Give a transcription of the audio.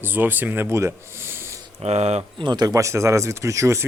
зовсім не буде. Ну, от як бачите, зараз відключу освітлення.